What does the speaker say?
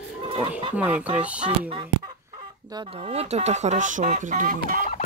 Ой, мои красивые. Да-да, вот это хорошо придумали.